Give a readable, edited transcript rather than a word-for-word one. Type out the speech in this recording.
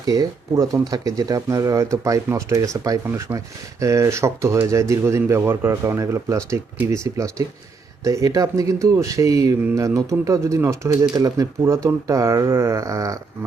পুরাতন থাকে, যেটা আপনার হয়তো পাইপ নষ্ট হয়ে গেছে, পাইপ অনেক সময় শক্ত হয়ে যায় দীর্ঘদিন ব্যবহার করার কারণে, এগুলো plastic, PVC plastic. তাই এটা আপনি কিন্তু সেই নতুনটা যদি নষ্ট হয়ে যায় তাহলে আপনি পুরাতনটার।